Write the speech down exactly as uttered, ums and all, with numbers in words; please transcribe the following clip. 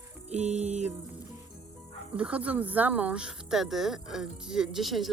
I wychodząc za mąż wtedy, e, dzie- dziesięć.